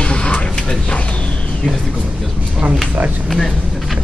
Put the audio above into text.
Είδες την κομμωτιά σου. On the side. Ναι.